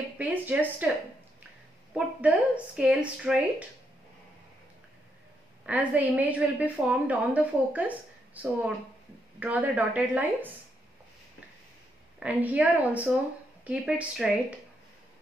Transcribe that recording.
Piece, just put the scale straight as the image will be formed on the focus. So draw the dotted lines, and here also keep it straight.